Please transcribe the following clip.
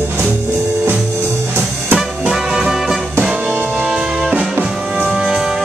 (no speech)